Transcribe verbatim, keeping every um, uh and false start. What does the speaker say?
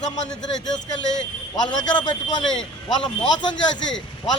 సంబంధించినవి తీసుకెళ్ళి వాళ్ళ దగ్గర పెట్టుకొని వాళ్ళ మోసం చేసి వాళ్ళ.